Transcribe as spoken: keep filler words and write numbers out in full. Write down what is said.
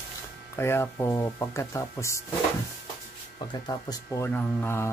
Kaya po pagkatapos pagkatapos po ng uh,